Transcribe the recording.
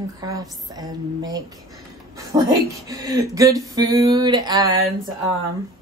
Crafts and make like good food and